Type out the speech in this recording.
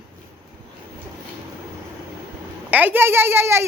এই যে, এই।